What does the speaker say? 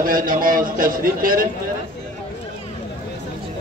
نماز تشریف بیارین.